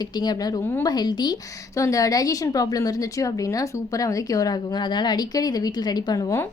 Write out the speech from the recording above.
எடுத்துக்கிட்டிங்க அப்படின்னா ரொம்ப healthy. So அந்த டைஜஷன் ப்ராப்ளம் இருந்துச்சு அப்படின்னா சூப்பராக வந்து க்யூர் ஆகுங்க. அதனால் அடிக்கடி இதை வீட்டில் ரெடி பண்ணுவோம்.